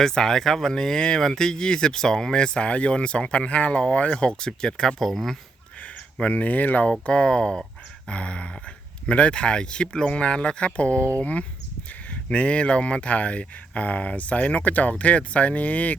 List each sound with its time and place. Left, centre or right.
0.0 s speech: centre
4.9 s speech: centre
5.8 s speech: left